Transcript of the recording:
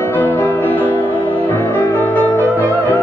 (no speech)